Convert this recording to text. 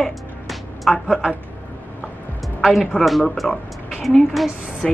I only put a little bit on. Can you guys see?